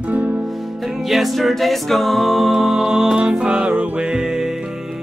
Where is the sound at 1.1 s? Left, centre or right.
Centre.